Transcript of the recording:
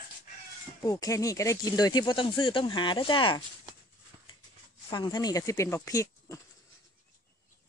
ปลูกแค่นี้ก็ได้กินโดยที่บ่ต้องซื้อต้องหาเด้อจ้า ฝั่งทางนี้ก็สิเป็นบักพริก